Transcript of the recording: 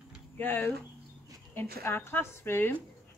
Go into our classroom.